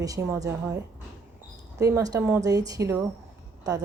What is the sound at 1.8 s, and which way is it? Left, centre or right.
A woman's voice, centre.